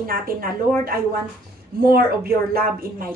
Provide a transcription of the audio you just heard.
Natin na, "Lord, I want more of your love in my